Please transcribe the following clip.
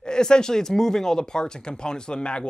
Essentially, it's moving all the parts and components so the magwell